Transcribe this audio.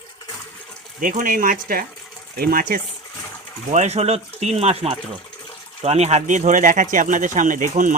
দেখুন এই মাছটা, এই মাছের বয়স হলো 3 মাস মাত্র। তো আমি হাত দিয়ে ধরে দেখাচ্ছি আপনাদের সামনে। দেখুন।